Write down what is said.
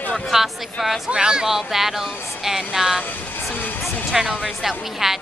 Were costly for us, ground ball battles and some turnovers that we had.